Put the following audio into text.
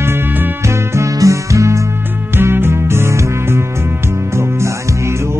Tooftaan jiru.